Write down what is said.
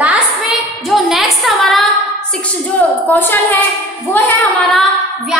Last में जो next हमारा शिक्षा जो कौशल है वो है हमारा।